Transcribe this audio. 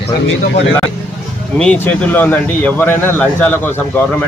మీ చేతుల్లో ఉందండి. ఎవరైనా లంచాల కోసం గవర్నమెంట్.